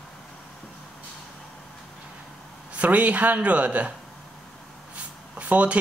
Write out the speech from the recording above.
340.